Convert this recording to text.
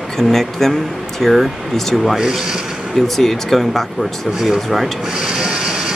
Connect them here, these two wires. You'll see it's going backwards, the wheels, right?